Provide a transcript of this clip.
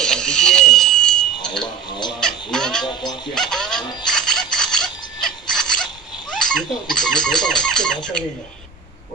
赶时间。好了好了，不用呱呱叫啊。你到底怎么得到这条项链的？